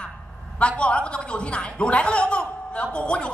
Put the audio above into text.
ไล่กูออกแล้วกูจะไปอยู่ที่ไหน อยู่ไหนก็เรื่องของมึง เหลือกูก็อยู่